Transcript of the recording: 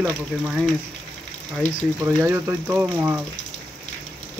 Porque imagínense, ahí sí, pero ya yo estoy todo mojado.